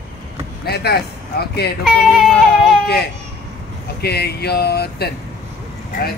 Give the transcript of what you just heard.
Naik atas. Okey, 25. Okey. Okey, your turn.